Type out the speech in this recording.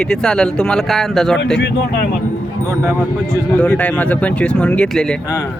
किती चालेल, तुम्हाला काय अंदाज वाटतोय? दोन टायमात. दोन टायमात 25. दोन टायमाचं 25 म्हणून घेतलेले. हा.